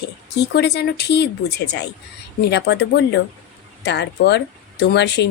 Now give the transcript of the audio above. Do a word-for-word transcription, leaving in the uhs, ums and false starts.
কি করে যেন ঠিক বুঝে যায়। নিরাপদ বলল, তারপর তোমার সেই।